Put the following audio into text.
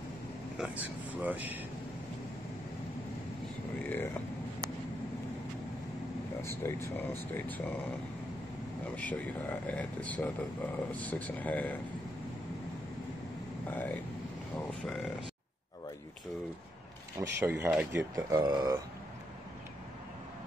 Nice and flush. So yeah. Y'all stay tuned, stay tuned. I'm gonna show you how I add this other 6.5. Alright, hold fast. Alright, YouTube. I'm gonna show you how I get the